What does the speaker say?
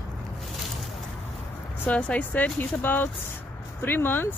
So as I said, he's about 3 months.